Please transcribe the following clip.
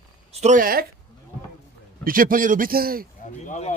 Strojek? Teď je plně dobitej.